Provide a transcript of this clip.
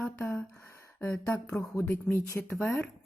Так проходить мій четвер.